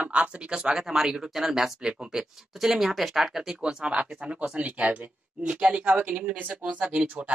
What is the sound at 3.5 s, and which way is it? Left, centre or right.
Speech, centre.